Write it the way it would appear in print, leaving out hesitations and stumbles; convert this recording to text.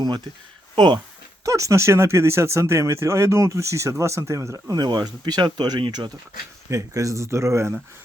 О, точно ще на 50 см, а я думав, тут 62 см. Ну, не важно, 50 теж нічого так. Якась здоровена.